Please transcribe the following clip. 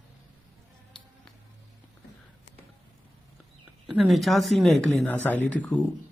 နှစ်နှစ်ခြားစီးနဲ့ကလင်ဒါဆိုင်လေးတစ်ခု။